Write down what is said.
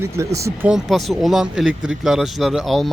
Isı pompası olan elektrikli araçları almak.